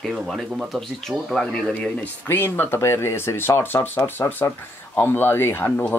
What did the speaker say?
भनेको मतलब चाहिँ चोट लाग्ने गरी होइन, स्क्रिनमा तपाईँहरूले यसरी short short short short short औँलाले हान्नु।